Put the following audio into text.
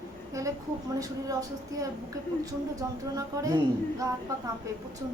গেলে খুব মানে শরীরে অস্বস্তি হয়, বুকে প্রচন্ড যন্ত্রণা করে, গা হাত পা কাঁপে প্রচন্ড।